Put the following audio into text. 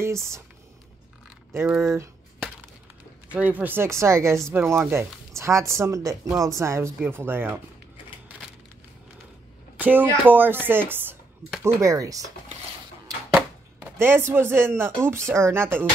They were 3 for 6. Sorry, guys, it's been a long day. It's hot summer day. Well, it's not. It was a beautiful day out. 2, 4, 6 blueberries. This was in the Oops, or not the Oops.